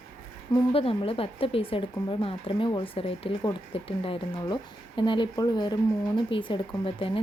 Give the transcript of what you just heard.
മുമ്പ് നമ്മൾ 10 പീസ് എടുക്കുമ്പോൾ മാത്രമേ ഹോൾസെയിൽ റേറ്റിൽ കൊടുത്തിട്ടുണ്ടായിരുന്നുള്ളൂ. എന്നാൽ ഇപ്പോൾ വെറും 3 പീസ് എടുക്കുമ്പോൾ തന്നെ.